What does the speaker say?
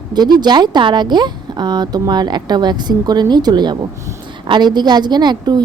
যদি যাই তার আগে তোমার একটা ওয়্যাক্সিং করে নিয়ে চলে যাব। আর এদিকে আজকে না একটু